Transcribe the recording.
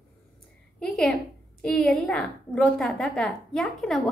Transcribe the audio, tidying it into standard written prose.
ಹೀಗೆ ಈ ಎಲ್ಲ ಗ್ರೋತ್ ಆದಾಗ ಯಾಕೆ ನಾವು